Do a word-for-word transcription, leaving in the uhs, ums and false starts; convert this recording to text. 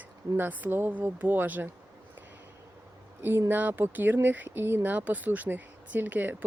на Слово Боже. І на покірних, і на послушних. Тільки.